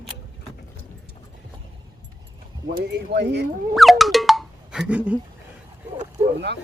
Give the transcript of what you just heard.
Wai, wai.